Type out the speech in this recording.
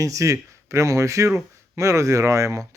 Кінці прямого ефіру ми розіграємо.